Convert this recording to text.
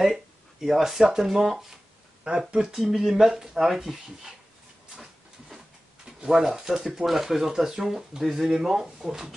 Il y aura certainement un petit millimètre à rectifier. Voilà, ça c'est pour la présentation des éléments constitués.